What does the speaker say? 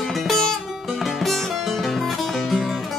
(no speech)